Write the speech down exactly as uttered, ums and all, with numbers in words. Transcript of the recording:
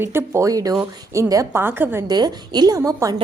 விட்டு போயிடும். இந்த பாக்கை வந்து இல்லாமல் பண்ற.